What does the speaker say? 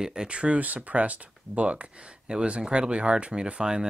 A true suppressed book. It was incredibly hard for me to find.